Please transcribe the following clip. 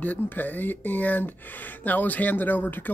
Didn't pay, and that was handed over to